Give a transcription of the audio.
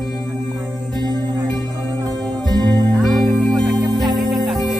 (no speech)